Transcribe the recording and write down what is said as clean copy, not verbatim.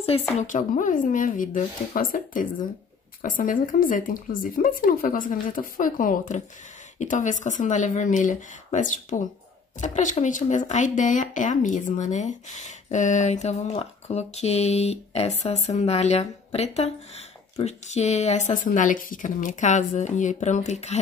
Usei esse look alguma vez na minha vida, tenho quase certeza. Com essa mesma camiseta, inclusive. Mas se não foi com essa camiseta, foi com outra. E talvez com a sandália vermelha. Mas, tipo, é praticamente a mesma. A ideia é a mesma, né? Então, vamos lá. Coloquei essa sandália preta, porque essa sandália que fica na minha casa, e aí pra não ter que